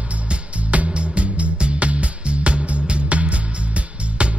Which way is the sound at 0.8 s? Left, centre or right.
Right.